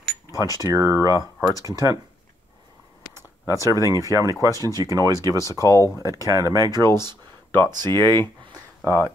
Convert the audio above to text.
Punch to your heart's content. That's everything. If you have any questions, you can always give us a call at canadamagdrills.ca.